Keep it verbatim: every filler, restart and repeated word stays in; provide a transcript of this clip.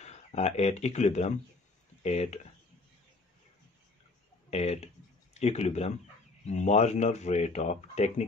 At equilibrium at at equilibrium marginal rate of technical.